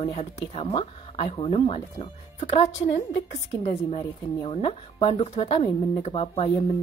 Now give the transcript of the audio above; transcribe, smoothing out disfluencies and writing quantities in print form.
ያህል ውጤታማ አይሆንም ማለት ነው። ፍቅራችንን ልክ እስኪ እንደዚህ መሬት እንየውና በአንድ ወቅት በጣም የምንግባባ።